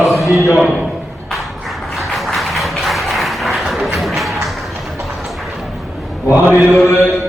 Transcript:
Siji John. Ward 20.